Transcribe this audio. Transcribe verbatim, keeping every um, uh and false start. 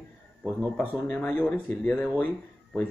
Pues no pasó ni a mayores y el día de hoy pues.